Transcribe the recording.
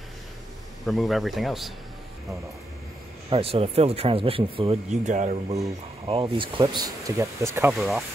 Remove everything else. Oh no. Alright, so to fill the transmission fluid, you gotta remove all these clips to get this cover off.